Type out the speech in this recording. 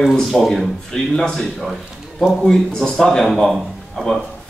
Z Bogiem. Frieden lasse ich euch. Pokój zostawiam wam. Aber